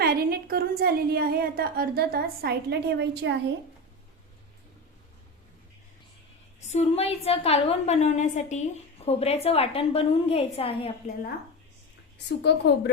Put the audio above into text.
Marinate करून झालेली आहे. आता अर्धा तास साईडला ठेवायची आहे. सुरमईचं कालवण बनवण्यासाठी खोबऱ्याचं वाटण बनवून घ्यायचं आहे आपल्याला. सुकं खोबरं.